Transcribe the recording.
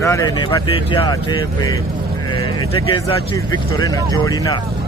Rally eno ebadde etya, ate gwe etegeeza ki victory eno gy'olina?